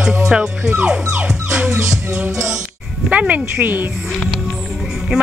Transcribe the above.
It's so pretty. Lemon trees.